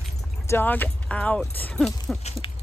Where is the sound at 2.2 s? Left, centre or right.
Centre.